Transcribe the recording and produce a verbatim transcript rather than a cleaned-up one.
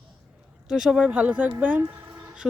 তো সবাই ভালো থাকবেন।